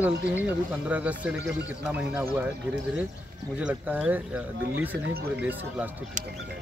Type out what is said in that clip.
गलती हुई। अभी 15 अगस्त से लेकर अभी कितना महीना हुआ है, धीरे धीरे मुझे लगता है दिल्ली से नहीं पूरे देश से प्लास्टिक खत्म हो जाएगा।